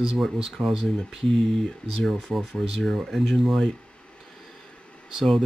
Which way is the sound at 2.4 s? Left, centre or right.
Centre.